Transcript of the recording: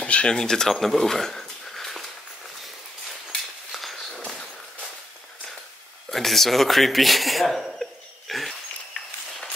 Misschien ook niet de trap naar boven. Oh, dit is wel heel creepy. Ja.